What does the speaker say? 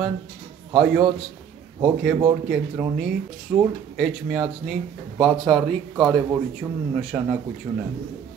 Հայոց հոգևոր կենտրոնի Սուրբ Էջմիածնի բացառիկ կարևորությունն ու նշանակությունը։